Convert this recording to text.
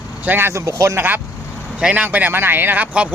ใช้งานส่วนบุคคลนะครับ ใช้นั่งไปไหนมาไหนนะครับครอบ